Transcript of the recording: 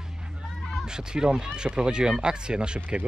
Przed chwilą przeprowadziłem akcję na szybkiego.